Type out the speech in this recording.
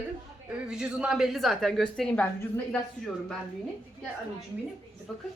Vücudundan belli zaten, göstereyim ben. Vücuduna ilaç sürüyorum ben Louis'nin. Gel anneciğim benim. Bir bakın.